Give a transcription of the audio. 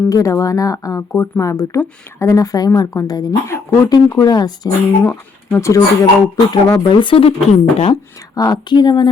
ಹಿಂಗೆ ರವಾನ ಕೋಟ್ ಮಾಡಿಬಿಟ್ಟು ಅದನ್ನು ಫ್ರೈ ಮಾಡ್ಕೊತಾ ಇದ್ದೀನಿ. ಕೋಟಿಂಗ್ ಕೂಡ ಅಷ್ಟೇ, ನೀವು ಚಿರೋಟಿ ರವೆ, ಉಪ್ಪಿಟ್ಟು ರವೆ ಬಳಸೋದಕ್ಕಿಂತ ಅಕ್ಕಿ ರವಾನ.